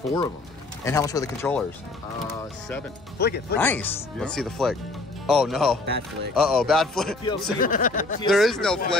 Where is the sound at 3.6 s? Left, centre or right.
Centre.